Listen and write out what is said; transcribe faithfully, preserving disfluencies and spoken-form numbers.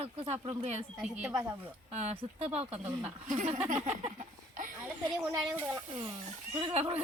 சாப்பிட முடியாது சித்திக்கு. சித்தப்பா சாப்பிடுவோம். ஆ, சித்தப்பா உட்காந்துதான். அதெல்லாம் பெரிய குண்டானே கொடுக்கலாம். ம், கொடுக்கலாம்.